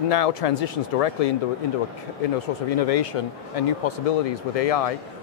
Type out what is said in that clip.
Now transitions directly into a source of innovation and new possibilities with AI.